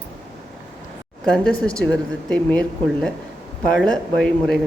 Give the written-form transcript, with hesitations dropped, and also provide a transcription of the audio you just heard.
கந்தசஷ்டி விரதத்தை மேற்கொள்ள பல வழிமுறைகள்.